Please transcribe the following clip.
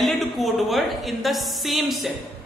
Valid code word in the same set.